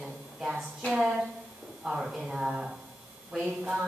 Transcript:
gas jet or in a waveguide.